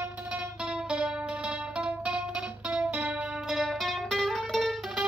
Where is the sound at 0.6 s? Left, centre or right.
Right.